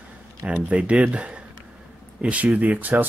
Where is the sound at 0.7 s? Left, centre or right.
Centre.